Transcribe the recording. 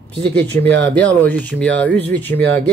Fiziki kimya, bioloji kimya, üzvi kimya,